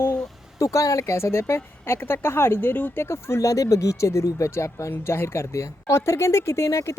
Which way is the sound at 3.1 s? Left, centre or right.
Left.